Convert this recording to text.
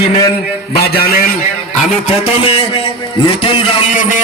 চিনেন বা জানেন, আমি প্রথমে নতুন রামনগর।